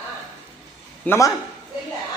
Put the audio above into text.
என்னம்மா?